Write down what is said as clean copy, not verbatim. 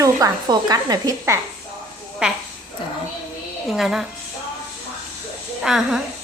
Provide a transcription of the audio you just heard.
ดูก่อนโฟกัสหน่อยพี่แปะ แปะ ยังไงนะ อ่าฮะ